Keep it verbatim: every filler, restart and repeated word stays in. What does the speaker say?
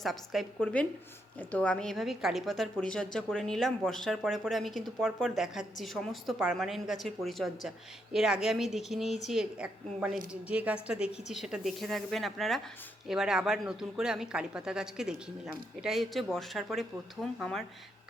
Subscribe করবেন। তো আমি এভাবেই কারিপাতার পরিচর্যা করে নিলাম। বর্ষার পরে পরে আমি কিন্তু পরপর দেখাচ্ছি সমস্ত পার্মানেন্ট গাছের পরিচর্যা। এর আগে আমি দেখিয়ে নিয়েছি এক মানে যে গাছটা দেখিয়েছি সেটা দেখে থাকবেন আপনারা। এবারে আবার নতুন করে আমি কারিপাতা গাছকে দেখিয়ে নিলাম। এটাই হচ্ছে বর্ষার পরে প্রথম আমার।